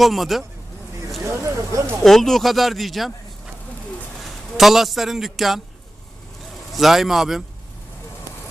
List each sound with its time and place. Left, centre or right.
0.0 s speech: centre
1.2 s speech: right
2.0 s speech: centre
4.2 s a man's voice: centre
6.7 s speech: centre